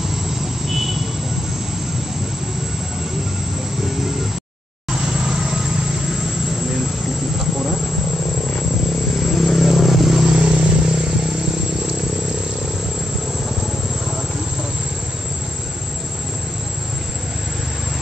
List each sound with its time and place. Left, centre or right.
0.7 s vehicle: centre
3.8 s vehicle: centre
4.9 s vehicle: right
9.1 s vehicle: centre
10.1 s vehicle: right